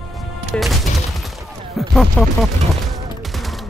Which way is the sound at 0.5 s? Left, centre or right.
Centre.